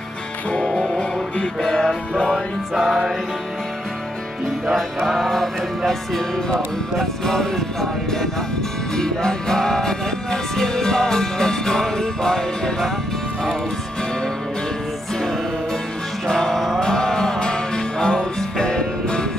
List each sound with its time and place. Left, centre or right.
0.7 s music: centre
2.2 s music: centre
4.7 s music: centre
7.0 s music: centre
16.3 s music: centre
16.5 s music: centre
16.8 s music: centre